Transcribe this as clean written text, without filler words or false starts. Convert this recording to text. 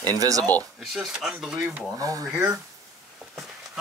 Invisible. You know, it's just unbelievable. And over here,